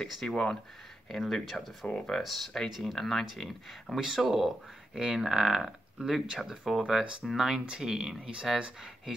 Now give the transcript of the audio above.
61 in Luke chapter 4, verse 18 and 19. And we saw in Luke chapter 4, verse 19, he says